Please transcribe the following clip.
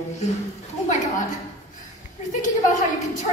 Oh my God. You're thinking about how you can turn